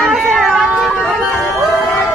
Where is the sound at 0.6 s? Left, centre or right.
Centre.